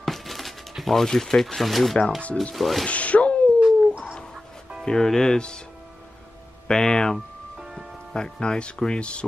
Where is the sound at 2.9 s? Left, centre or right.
Left.